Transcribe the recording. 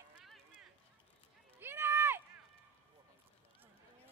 Get it!